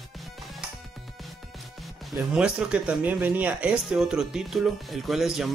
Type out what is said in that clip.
Les muestro que también venía este otro título, el cual es llamado.